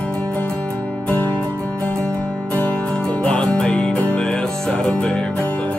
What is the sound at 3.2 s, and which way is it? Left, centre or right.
Music, centre.